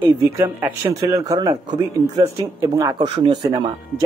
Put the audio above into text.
এই Vikram action thriller ঘরানার খুবই ইন্টারেস্টিং এবং আকর্ষণীয় সিনেমা, যা